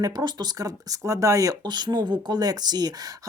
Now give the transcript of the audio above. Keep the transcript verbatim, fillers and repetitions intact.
Не просто складає основу колекції.